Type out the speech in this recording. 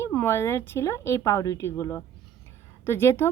মজার ছিল এই পাউরুটিগুলো। তো যেহেতু।